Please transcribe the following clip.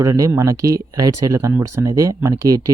చూడండి, మనకి right side లో కనబడుతున్నది మనకి.